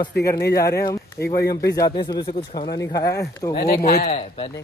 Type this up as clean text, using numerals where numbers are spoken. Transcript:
मस्ती करने जा रहे हैं हम। एक बार हम पे जाते हैं, सुबह से कुछ खाना नहीं खाया है तो वो मोहित।